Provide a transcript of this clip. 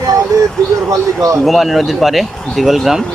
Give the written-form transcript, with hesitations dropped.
গুমানী নদীর পাড়ে দিঘল গ্রাম।